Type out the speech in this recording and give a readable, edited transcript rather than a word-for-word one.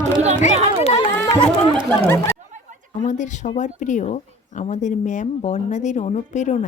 আমাদের সবার প্রিয় আমাদের ম্যাম বন্যাদির অনুপ্রেরণা।